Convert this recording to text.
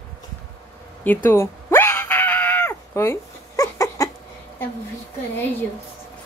E tu? Foi? Tava muito corajoso.